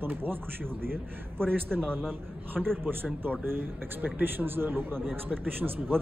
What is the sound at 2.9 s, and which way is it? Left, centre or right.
A man's voice, right.